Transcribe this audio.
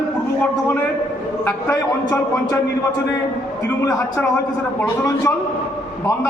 পূর্ব বর্ধমানের একটাই অঞ্চল পঞ্চায়েত নির্বাচনে তৃণমূলে হাতছাড়া হয়েছে, সেটা পলাতন অঞ্চল। বামদা।